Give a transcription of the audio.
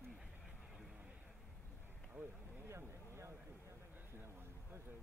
Ah ouais,